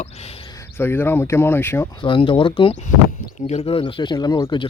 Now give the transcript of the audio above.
So இதெல்லாம் முக்கியமான விஷயம். ஸோ அந்த ஒர்க்கும் இங்கே இருக்கிற இந்த ஸ்டேஷன் எல்லாமே ஒர்க் வச்சு.